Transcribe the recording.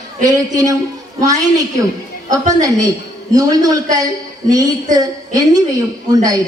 എഴുത്തിനും വായനയ്ക്കും ഒപ്പം തന്നെ നൂൽ നൂൽക്കൽ, നെയ്ത്ത് എന്നിവയും ഉണ്ടായിരുന്നു.